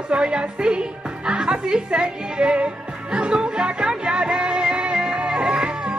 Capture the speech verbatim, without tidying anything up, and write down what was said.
Soy así, así seguiré, nunca cambiaré.